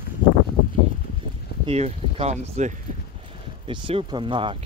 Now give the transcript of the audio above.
Here comes the supermarket.